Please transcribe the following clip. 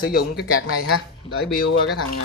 Sử dụng cái card này ha để build cái thằng.